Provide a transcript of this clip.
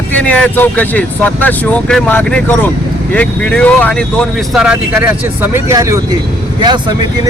न्याय चौकशी स्वतः शिवकडे मागणी करून एक BDO आणि 2 विस्तार अधिकारी अशी समिती आली होती. त्या समितीने.